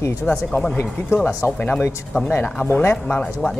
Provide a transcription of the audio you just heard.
Thì chúng ta sẽ có màn hình kích thước là 6,5 inch, tấm này là AMOLED, mang lại cho các bạn.